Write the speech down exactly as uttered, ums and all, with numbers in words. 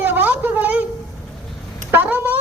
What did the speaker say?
வாக்குகளை தரமான.